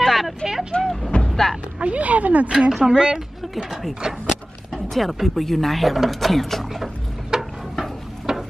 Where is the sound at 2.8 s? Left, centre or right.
Centre.